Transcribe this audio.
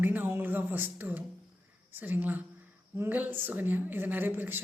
அப்படின்னு அவங்களுக்கு தான் ஃபஸ்ட்டு வரும். சரிங்களா? உங்கள் சுகன்யா. இதை நிறைய பேருக்கு.